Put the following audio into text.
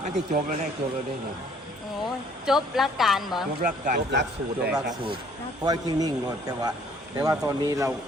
มันจะจบแล้วได้จบแล้วได้เนี่ย โอ้ยจบหลักการบ่ จบหลักการ จบหลักสูตร จบหลักสูตรเพราะว่าคิงนิ่งหมดแต่ว่าตอนนี้เรา